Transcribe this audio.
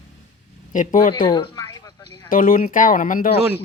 เห็ดโป้โตรุ่นเก่านะมันดอก รุ่น